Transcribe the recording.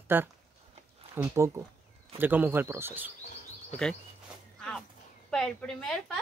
Un poco de cómo fue el proceso, ¿ok? Pues el primer paso.